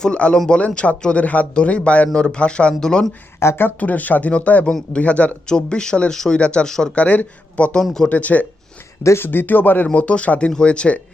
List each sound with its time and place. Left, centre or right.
0.0 s speech: left
3.4 s speech: left
3.8 s speech: left; by 6.4 s centre
6.4 s speech: left
6.7 s speech: centre
6.9 s speech: left
9.1 s speech: left
9.9 s speech: left